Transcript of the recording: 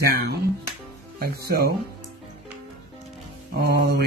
Down, like so, all the way.